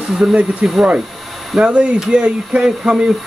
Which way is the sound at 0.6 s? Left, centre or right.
Centre.